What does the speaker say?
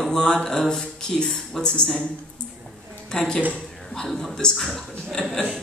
A lot of Keith, what's his name? Thank you. I love this crowd.